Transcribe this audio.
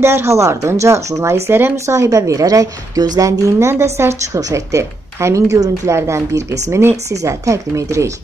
Dərhal ardınca jurnalistlərə müsahibə verərək gözləndiyindən də sərt çıxış etdi. Həmin görüntülərdən bir qismini sizə təqdim edirik.